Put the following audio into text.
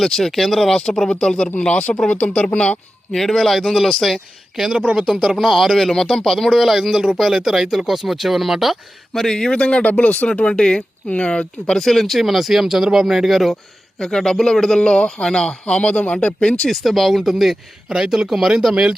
వచ్చేవి. కేంద్ర రాష్ట్ర ప్రభుత్వాల తరపున, రాష్ట్ర ప్రభుత్వం తరపున 7,500 వస్తాయి, కేంద్ర ప్రభుత్వం తరపున 6,000, మొత్తం 13,500 రూపాయలు అయితే రైతుల కోసం వచ్చేవన్నమాట. మరి ఈ విధంగా డబ్బులు వస్తున్నటువంటి పరిశీలించి మన సీఎం చంద్రబాబు నాయుడు గారు యొక్క డబ్బుల విడుదలలో ఆయన ఆమోదం అంటే పెంచి ఇస్తే బాగుంటుంది, రైతులకు మరింత మేలు.